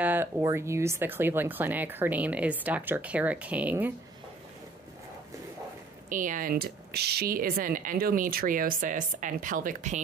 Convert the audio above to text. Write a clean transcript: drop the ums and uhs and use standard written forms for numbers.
Or use the Cleveland Clinic. Her name is Dr. Kara King. And she is an endometriosis and pelvic pain